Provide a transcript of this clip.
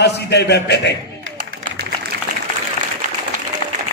Masi deibe pei tei.